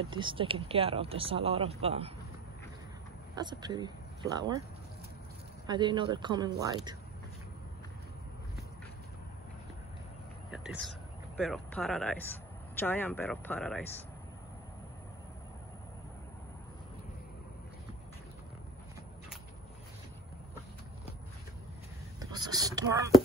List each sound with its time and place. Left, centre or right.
0.1 s speech: centre
3.3 s speech: centre
5.7 s speech: centre
10.5 s speech: centre
22.2 s whispering: centre